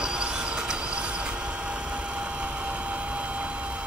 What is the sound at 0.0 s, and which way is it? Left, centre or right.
Vehicle, centre.